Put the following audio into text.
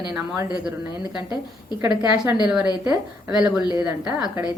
నేను అమ్మ వాళ్ళ దగ్గర ఉన్నాను, ఎందుకంటే ఇక్కడ cash on delivery అయితే అవైలబుల్ లేదంట. అక్కడైతే.